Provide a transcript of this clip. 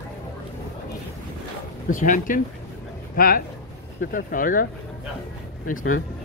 Mr. Henkin? Pat? Get that for an autograph? Yeah. Thanks, man.